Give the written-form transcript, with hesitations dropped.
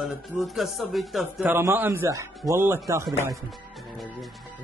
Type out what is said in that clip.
ترى ما أمزح والله تاخذ الايفون.